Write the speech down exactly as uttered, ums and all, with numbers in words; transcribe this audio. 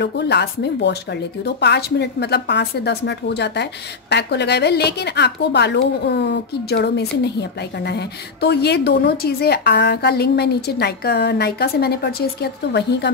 को लास्ट में वॉश कर लेती हूँ। तो पाँच मिनट मतलब पाँच से दस मिनट हो जाता है पैक को लगाए हुए, लेकिन आपको बालों की जड़ों में से नहीं अप्लाई करना है। तो ये दोनों चीज़ें का लिंक मैं नीचे नायका नायका से मैंने परचेज़ किया था, तो वहीं का।